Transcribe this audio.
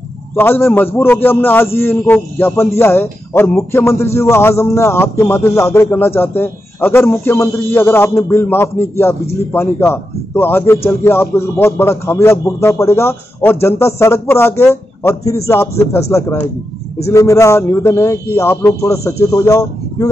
तो आज मैं मजबूर होकर हमने आज ये इनको ज्ञापन दिया है और मुख्यमंत्री जी को आज हमने आपके माध्यम से आग्रह करना चाहते हैं, अगर मुख्यमंत्री जी अगर आपने बिल माफ़ नहीं किया बिजली पानी का, तो आगे चल के आपको इसका बहुत बड़ा खामियाजा भुगतना पड़ेगा और जनता सड़क पर आके और फिर इसे आपसे फैसला कराएगी। इसलिए मेरा निवेदन है कि आप लोग थोड़ा सचेत हो जाओ, क्योंकि।